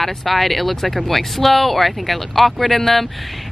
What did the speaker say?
Satisfied. It looks like I'm going slow, or I think I look awkward in them.